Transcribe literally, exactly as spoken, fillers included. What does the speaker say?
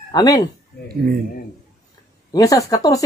Amen. Amen. Ingon sa fourteen.